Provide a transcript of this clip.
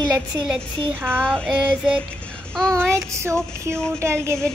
Let's see, how is it? Oh, it's so cute. I'll give it.